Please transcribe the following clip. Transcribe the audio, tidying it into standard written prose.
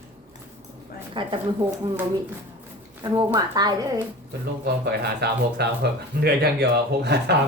ไป ใครแต่มันหกมันบ่มี คันหกมาตายเลย เพิ่นลงก่อนข่อยหาสามหกสามข่อยเหลืออย่างเดียวอะ653